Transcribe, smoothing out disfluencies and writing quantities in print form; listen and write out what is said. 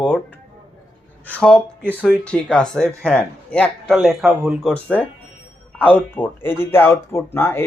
সব কিছুই ঠিক আছে। ফ্যান একটা লেখা ভুল করছে, আউটপুট এদিক দিয়ে আউটপুট না।